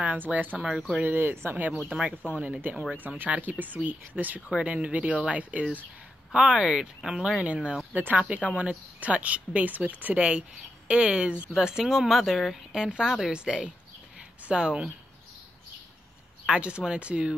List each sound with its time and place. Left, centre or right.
0.0 s speech: right
0.7 s speech: centre
1.0 s speech: right
1.9 s speech: right
7.3 s speech: centre
16.4 s speech: centre